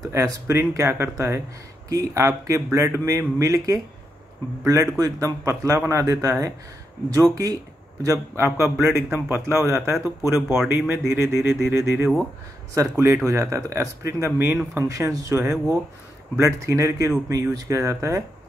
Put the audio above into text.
तो एस्पिरिन क्या करता है कि आपके ब्लड में मिल के ब्लड को एकदम पतला बना देता है, जो कि जब आपका ब्लड एकदम पतला हो जाता है तो पूरे बॉडी में धीरे धीरे धीरे धीरे वो सर्कुलेट हो जाता है। तो एस्पिरिन का मेन फंक्शंस जो है वो ब्लड थिनर के रूप में यूज किया जाता है।